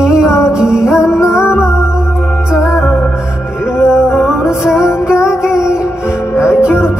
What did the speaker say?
기억이 안 남아 밀려오는 생각이 날.